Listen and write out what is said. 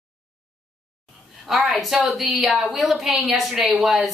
All right, so the Wheel of Pain yesterday was